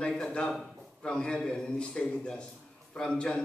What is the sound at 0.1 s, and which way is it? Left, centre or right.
A man's voice, centre.